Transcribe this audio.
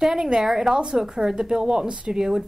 Standing there, it also occurred that Bill Walton's studio would